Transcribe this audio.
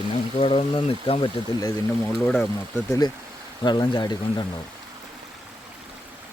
പിന്നെ നമുക്ക് ഇവിടെ ഒന്നും നിൽക്കാൻ പറ്റത്തില്ല. ഇതിന്റെ മുകളിലൂടെ മൊത്തത്തിൽ വെള്ളം ചാടിക്കൊണ്ടുണ്ടാവും.